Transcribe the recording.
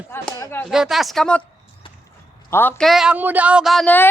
Sige, taas kamot. Okay, ang mudaog ani.